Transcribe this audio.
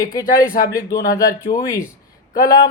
41/2024, कलम.